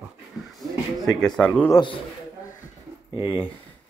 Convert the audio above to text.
Así que saludos. Y